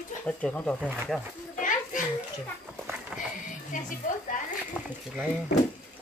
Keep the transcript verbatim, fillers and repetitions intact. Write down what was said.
Nó chưa không cho thêm hả chứ? Lấy.